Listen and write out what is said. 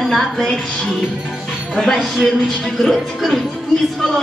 На печі. Ваші ручки круть, круть, ніс.